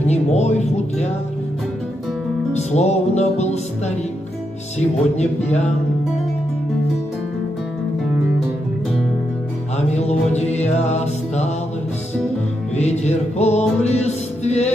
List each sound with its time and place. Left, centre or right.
0.0 s speech: left
2.5 s music: left
4.7 s speech: left
9.8 s music: left
12.7 s music: left